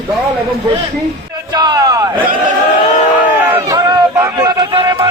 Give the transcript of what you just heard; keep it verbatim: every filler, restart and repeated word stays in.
দল এবং গোষ্ঠী। চাই সারা বাংলাদেশের।